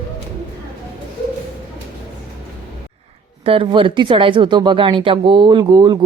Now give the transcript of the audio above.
तर वरती चढायचं होतं बघा आणि त्या गोल गोल.